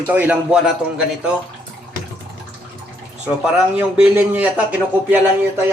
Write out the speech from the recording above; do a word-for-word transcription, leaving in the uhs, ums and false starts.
Ito, ilang buwan na itong ganito. So parang yung bilin niya yata, kinukopya lang yata.